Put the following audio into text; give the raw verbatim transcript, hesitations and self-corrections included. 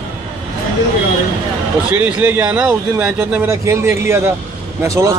वो सीढ़ी इसलिए गया ना, उस दिन मैच ने मेरा खेल देख लिया था। मैं सोलह।